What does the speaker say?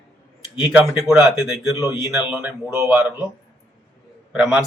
ఈ కమిటీ కూడా అతి దగ్గరలో ఈ నెలలోనే మూడో వారంలో ప్రమాణ.